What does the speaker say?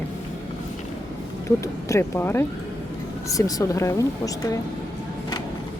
Тут три пари, 700 гривень коштує.